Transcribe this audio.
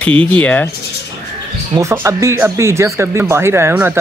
ठीक ही है मौसम। अभी अभी जस्ट अभी बाहर आया हूँ ना।